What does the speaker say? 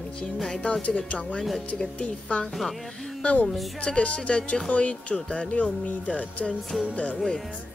已经来到这个转弯的这个地方哈。那我们这个是在最后一组的6咪的珍珠的位置。